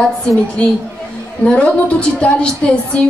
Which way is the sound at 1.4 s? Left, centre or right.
Centre.